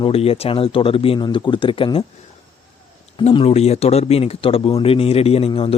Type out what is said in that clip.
நம்மளுடைய சேனல் தொடர்பு எண் வந்து கொடுத்துருக்காங்க. நம்மளுடைய தொடர்பு எனக்கு தொடர்பு கொண்டு நேரடியாக நீங்கள் வந்து.